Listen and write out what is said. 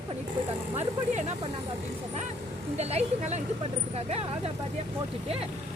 பண்ணிட்டு போயிட்டாங்க. மறுபடியும் என்ன பண்ணாங்க அப்படின்னு சொன்னால், இந்த லைட்டுங்கெல்லாம் இது பண்ணுறதுக்காக ஆதா பாதியாக போட்டுட்டு.